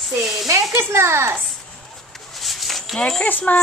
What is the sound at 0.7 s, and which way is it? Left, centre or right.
Speech, right.